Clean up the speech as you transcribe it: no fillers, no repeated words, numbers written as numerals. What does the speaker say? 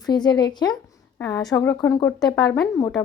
ফ্রিজে রেখে সংরক্ষণ করতে পারবেন। মোটামুটি।